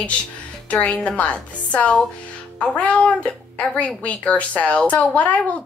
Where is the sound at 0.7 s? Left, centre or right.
Centre.